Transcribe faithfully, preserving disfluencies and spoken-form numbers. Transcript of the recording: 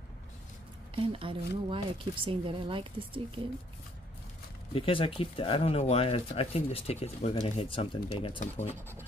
And I don't know why I keep saying that I like this ticket. Because I keep, the, I don't know why, I, I think this ticket, we're going to hit something big at some point.